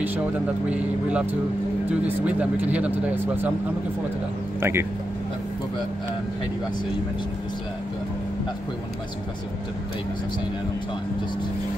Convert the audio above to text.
Show them that we love to do this with them. We can hear them today as well. So I'm looking forward to that. Thank you. Robert, Hayley Raso, you mentioned it just there, but that's probably one of the most impressive debuts I've seen in a long time. Just